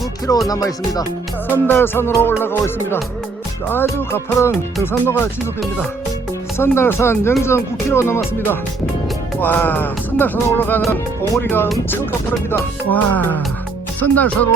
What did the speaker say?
9km 남아 있습니다. 선달산으로 올라가고 있습니다. 아주 가파른 등산로가 지속됩니다. 선달산 0.9km 남았습니다. 와, 선달산 올라가는 봉우리가 엄청 가파릅니다. 와, 선달산.